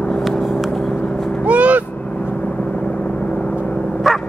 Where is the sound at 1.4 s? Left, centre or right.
Right.